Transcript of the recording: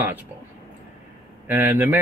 Responsible. And the